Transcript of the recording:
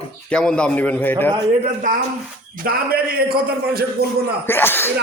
কেমন দাম নেবেন ভাই এটা? ভাই, এটার দামের এই কথার মানুষের বলবো না। এর।